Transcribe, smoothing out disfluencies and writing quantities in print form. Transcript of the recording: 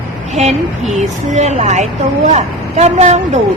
เห็นผีเสื้อหลายตัวกำลังดูด